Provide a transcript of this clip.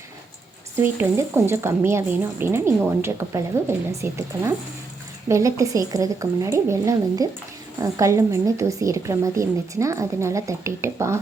Sweet வந்து கொஞ்சம் கம்மியாக வேணும் அப்படின்னா நீங்கள் 1.5 கப் அளவு வெல்லம் சேர்த்துக்கலாம். வெல்லத்தை சேர்க்குறதுக்கு முன்னாடி வெல்லம் வந்து கல் மண் தூசி இருக்கிற மாதிரி இருந்துச்சுன்னா அது நல்லா தட்டிட்டு.